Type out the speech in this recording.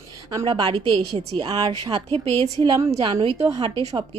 আমরা বাড়িতে এসেছি। আর সাথে পেয়েছিলাম, জানোই তো হাটে সব।